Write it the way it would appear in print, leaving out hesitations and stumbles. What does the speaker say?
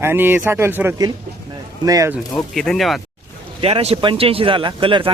आणि साठवायला सुरुवात केली नाही अजून. ओके, धन्यवाद. 1385 झाला. कलर.